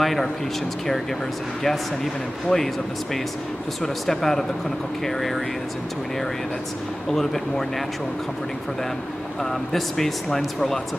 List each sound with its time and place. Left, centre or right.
0.0 s speech: centre
2.5 s speech: centre
3.8 s speech: centre
7.1 s speech: centre
9.4 s speech: centre